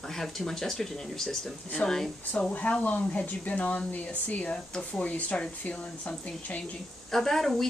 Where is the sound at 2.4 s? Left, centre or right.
Left.